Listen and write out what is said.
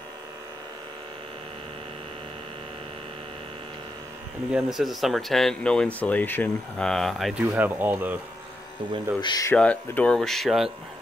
And again, this is a summer tent, no insulation. I do have all the windows shut. The door was shut.